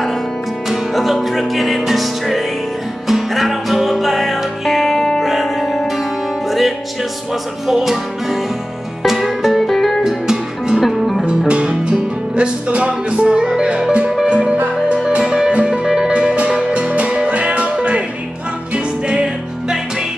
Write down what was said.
Of a crooked industry. And I don't know about you, brother, but it just wasn't for me. This is the longest song I got. Well, maybe punk is dead, maybe.